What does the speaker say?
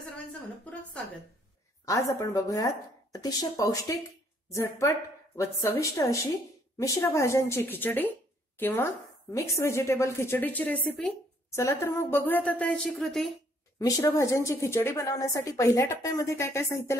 सर्वांचं मनपूर्वक स्वागत. आज आपण बघूयात अतिशय पौष्टिक, झटपट व चविष्ट अशी मिश्र भाज्यांची खिचडी किंवा मिक्स व्हेजिटेबल खिचडीची रेसिपी. चला तर मग बघूयात आता याची कृती. मिश्र भाज्यांची खिचडी बनवण्यासाठी पहिल्या टप्प्यामध्ये काय काय साहित्य